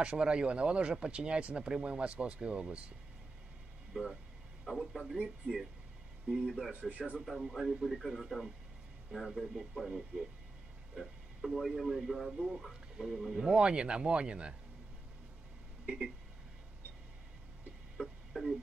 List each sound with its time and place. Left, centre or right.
0.0 s speech: right
3.9 s speech: centre
6.2 s speech: centre
6.7 s speech: right
7.2 s speech: centre
13.4 s speech: centre
15.8 s a sound: centre
17.9 s a sound: centre